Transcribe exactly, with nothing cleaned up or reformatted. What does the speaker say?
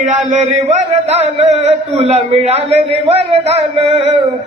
मिळालं रे वरदान, तुला मिळालं रे वरदान.